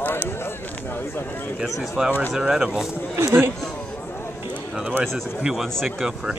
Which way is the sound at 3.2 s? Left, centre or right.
Right.